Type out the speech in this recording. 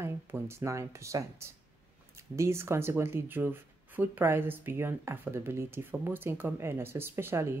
9.9%. This consequently drove food prices beyond affordability for most income earners, especially.